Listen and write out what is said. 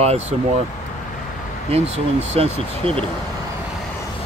Some more insulin sensitivity.